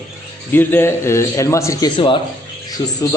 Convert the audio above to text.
Bir de elma sirkesi var. Şu suda.